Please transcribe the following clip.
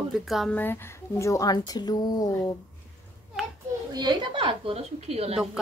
ଅବିକା ଆମେ ଯୋଉ ଆଣିଥିଲୁ। ଏଇଟା ପା ଆଗର ଶୁଖିଗଲା।